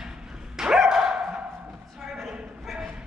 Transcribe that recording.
Sorry, buddy.